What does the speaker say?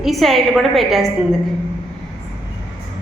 ఈ సైడ్ కూడా పెట్టేస్తుంది.